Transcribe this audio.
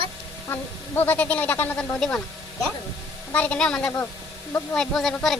বউ ভাতের দিন ওই ঢাকার মতন বউ দিব না। বাড়িতে মেহমান যাবো, বউ যাবো পরে।